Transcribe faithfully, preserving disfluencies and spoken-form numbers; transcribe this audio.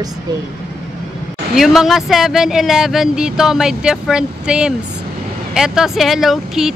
Day. Yung mga seven eleven dito may different themes. Ito si Hello Kitty.